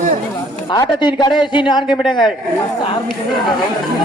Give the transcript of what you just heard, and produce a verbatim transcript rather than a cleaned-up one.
ஆட்டத்தின் கடைசி நான்கு நிமிடங்கள்.